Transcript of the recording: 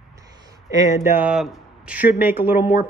And should make a little more